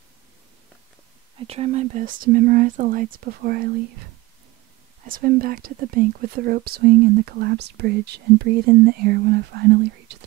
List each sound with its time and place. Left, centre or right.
1.3 s speech: right